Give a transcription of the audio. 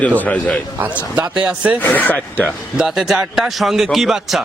Size হয়। আচ্ছা, দাঁতে আছে? এটা চারটা। দাঁতে চারটা, সঙ্গে কি বাচ্চা?